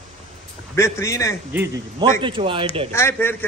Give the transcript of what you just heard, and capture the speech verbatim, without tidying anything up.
बेहतरीन है। जी जी जी मोटे चवा एडे। ऐ फेर के।